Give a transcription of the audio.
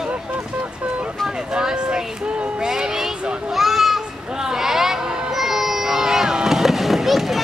Ready? Set.